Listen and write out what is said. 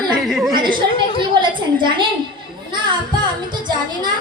হাদিস শরীফে কি বলেছেন জানেন? না আপা, আমি তো জানি না।